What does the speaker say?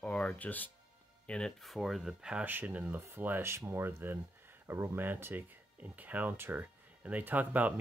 are just in it for the passion and the flesh more than a romantic encounter. And they talk about